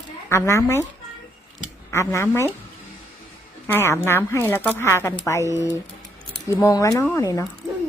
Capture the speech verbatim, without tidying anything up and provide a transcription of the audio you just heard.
อาบน้ำไหม อาบน้ำไหม ให้อาบน้ำให้แล้วก็พากันไป กี่โมงแล้วเนาะเนี่ยเนาะ